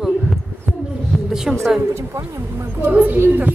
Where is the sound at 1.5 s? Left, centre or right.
Centre.